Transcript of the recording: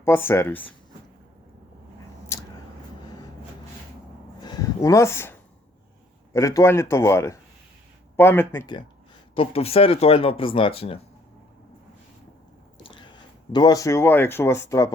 Сервіс. У нас ритуальні товари, пам'ятники, тобто все ритуального призначення. До вашої уваги, якщо у вас трапилося.